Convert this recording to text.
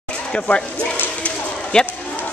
Go for it. Yep.